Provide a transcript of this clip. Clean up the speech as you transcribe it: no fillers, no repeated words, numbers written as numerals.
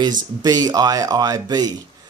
Is BIIB.